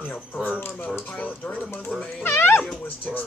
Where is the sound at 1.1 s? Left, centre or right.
Left.